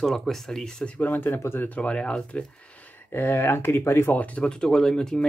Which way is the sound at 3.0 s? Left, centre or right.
Left.